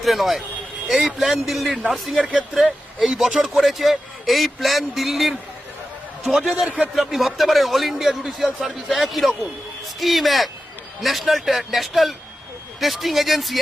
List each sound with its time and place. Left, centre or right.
0.0 s a man's voice: centre
2.1 s a man's voice: centre